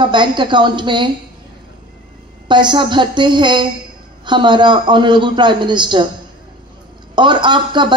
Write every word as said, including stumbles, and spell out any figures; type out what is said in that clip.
Bank account में पैसा भरते हैं हमारा honourable prime minister और आपका।